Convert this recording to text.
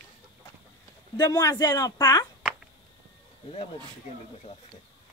Demwazèl an pa.